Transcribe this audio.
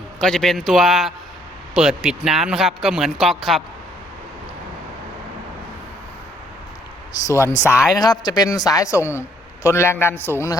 ก็จะเป็นตัว เปิดปิดน้ำนะครับ ก็เหมือนก๊อกครับ ส่วนสายนะครับจะเป็นสายส่งทนแรงดันสูงนะ